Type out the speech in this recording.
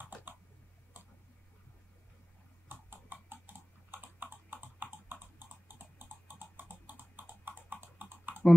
(no speech)